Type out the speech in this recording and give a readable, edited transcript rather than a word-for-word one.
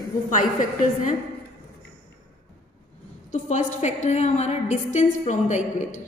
वो 5 फैक्टर्स हैं। तो फर्स्ट फैक्टर है हमारा distance from the equator.